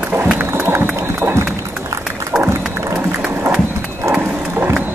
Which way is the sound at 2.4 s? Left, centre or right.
Right.